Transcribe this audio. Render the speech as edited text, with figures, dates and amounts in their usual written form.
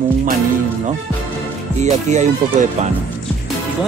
Un maní, ¿no? Y aquí hay un poco de pana. Y con